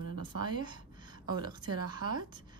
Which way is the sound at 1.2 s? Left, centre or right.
Centre.